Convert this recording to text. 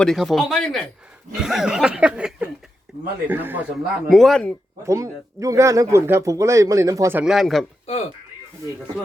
วัสดีครับผม เอามายังไง มาเล่นน้ำพอสำราญ หมู่บ้านผมยุ่งงานทั้งปุ่นครับ ผมก็เลยมาเล่นน้ำพอสำราญครับ เออ นี่ก็ส่วน